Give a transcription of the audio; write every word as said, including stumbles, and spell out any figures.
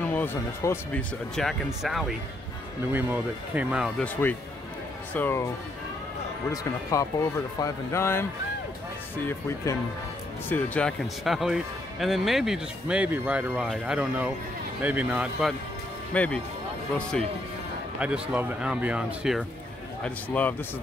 Animals, and it's supposed to be a Jack and Sally Nuimo that came out this week. So we're just gonna pop over to Five and Dime, see if we can see the Jack and Sally, and then maybe, just maybe ride a ride. I don't know, maybe not, but maybe, we'll see. I just love the ambiance here. I just love, this is